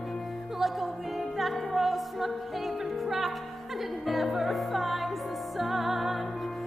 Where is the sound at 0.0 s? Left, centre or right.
Centre.